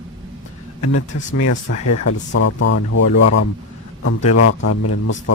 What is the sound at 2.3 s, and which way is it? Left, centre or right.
Speech, left.